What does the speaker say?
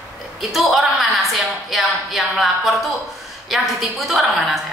Itu orang mana sih yang melapor tuh, yang ditipu itu orang mana saya?